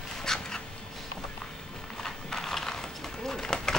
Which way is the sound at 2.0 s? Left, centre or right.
Centre.